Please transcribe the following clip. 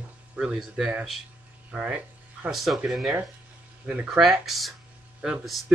Really is a dash. Alright, I'm gonna soak it in there. And then the cracks of the